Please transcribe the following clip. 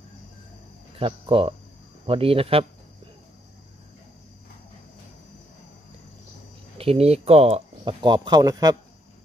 ครับก็พอดีนะครับ ทีนี้ก็ประกอบเข้านะครับ